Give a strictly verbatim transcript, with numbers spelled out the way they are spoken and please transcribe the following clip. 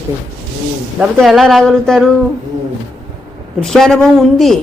లేకపోతే ఎలా రాగలుగుతారు? దృశ్యానుభవం ఉంది.